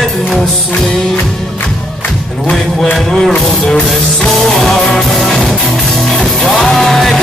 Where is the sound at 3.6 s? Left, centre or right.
Centre.